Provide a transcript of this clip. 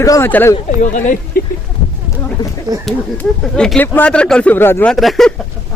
ಚಲೋ. ಈ ಕ್ಲಿಪ್ ಮಾತ್ರ ಕಳ್ಸು ಬ್ರೋ, ಅದು ಮಾತ್ರ.